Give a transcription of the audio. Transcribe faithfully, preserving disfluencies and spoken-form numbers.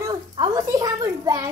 I will see how much bag.